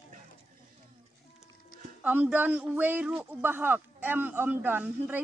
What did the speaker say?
Ym don uwei ruh uba hok, em, ym don, hynrei.